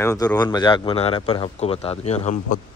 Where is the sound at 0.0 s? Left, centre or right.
Centre.